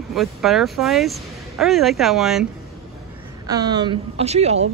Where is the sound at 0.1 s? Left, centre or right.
Centre.